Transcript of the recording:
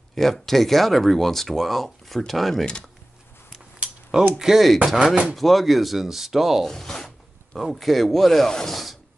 You have to take out every once in a while for timing. Okay, timing plug is installed. Okay, what else?